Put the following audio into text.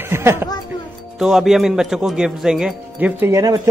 तो अभी हम इन बच्चों को गिफ्ट देंगे। गिफ्ट चाहिए ना बच्चों?